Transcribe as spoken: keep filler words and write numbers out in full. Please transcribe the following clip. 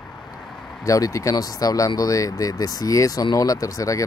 Ya ahorita no se está hablando de, de, de si es o no la Tercera Guerra.